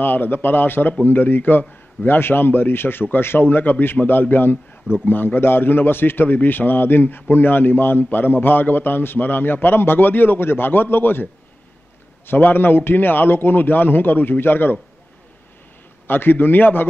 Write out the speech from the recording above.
Narad Parashar Pundarik વ્યાસાંબરીશ shook Shaunak ભીષ્મદાલ્ભ્યાન રૂકમાંગદાર્જુન Vashishtha વિભીષણાદિન પુણ્યાનિમાન પરમ ભાગવતાન સ્મરામી. આ પરમ ભગવદીય લોકો છે, ભાગવત લોકો છે. સવારના ઉઠીને આ લોકોનું ધ્યાન હું કરું છું, વિચાર કરો. આખી દુનિયા.